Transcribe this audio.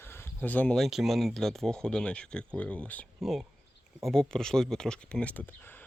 За маленький в мене для двох одиничок, як виявилось. Ну, або прийшлось би трошки помістити.